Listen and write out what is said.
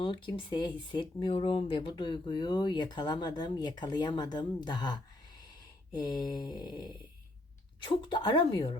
Kimseye hissetmiyorum ve bu duyguyu yakalamadım, yakalayamadım daha. Çok da aramıyorum.